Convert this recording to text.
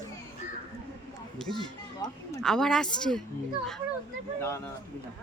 আবার আসছে।